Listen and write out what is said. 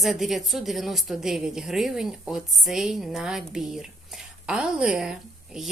За 999 гривень оцей набір. Але